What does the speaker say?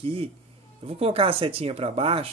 Aqui, eu vou colocar a setinha para baixo.